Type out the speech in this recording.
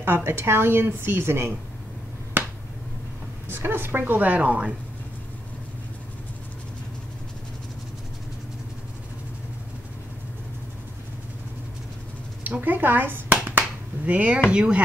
Of Italian seasoning. Just going to sprinkle that on. Okay, guys, there you have